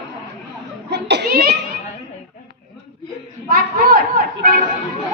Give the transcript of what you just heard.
उंची 5 फूट.